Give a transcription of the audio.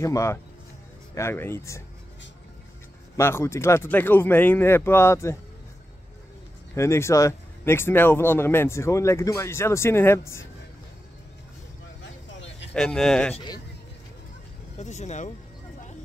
Maar ja, ik weet niet. Maar goed, ik laat het lekker over me heen praten. En niks te melden van andere mensen. Gewoon lekker doen waar je zelf zin in hebt. En wat is er nou?